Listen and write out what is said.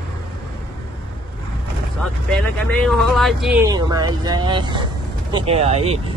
Só que pena que é meio enroladinho, mas é. Aí.